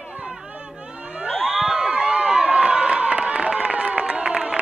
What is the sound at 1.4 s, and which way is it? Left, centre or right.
Crowd, centre.